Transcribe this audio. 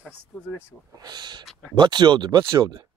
Kad se tu desilo? Baci ovde, baci ovde.